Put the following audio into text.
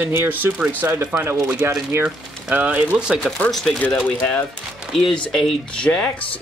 In here, super excited to find out what we got in here. It looks like the first figure that we have is a Jakks.